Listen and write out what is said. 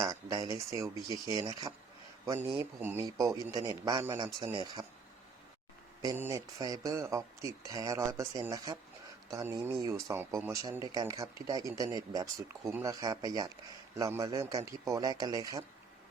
จาก Direct Sale BKK นะครับ วันนี้ผมมีโปรอินเทอร์เน็ตบ้านมานำเสนอครับ เป็นเน็ตไฟเบอร์ออปติกแท้ 100%นะครับ ตอนนี้มีอยู่ 2 โปรโมชั่นด้วยกันครับ ที่ได้อินเทอร์เน็ตแบบสุดคุ้มราคาประหยัด เรามาเริ่มกันที่โปรแรกกันเลยครับ